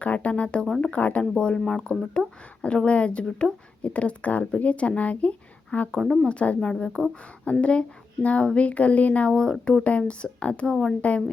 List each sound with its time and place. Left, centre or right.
0.0 s a woman's voice: left
6.6 s speech: centre
7.6 s a woman's voice: left
9.3 s a woman's voice: centre